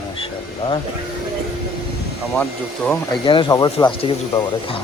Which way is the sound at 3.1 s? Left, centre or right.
Centre.